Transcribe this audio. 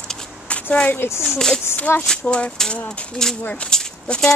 It's alright, it's slash tour. Even worse. The